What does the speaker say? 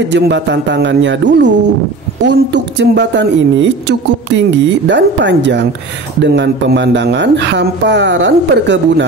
Jembatan tangannya dulu. Untuk jembatan ini cukup tinggi dan panjang dengan pemandangan hamparan perkebunan.